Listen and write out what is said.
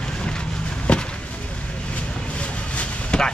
来。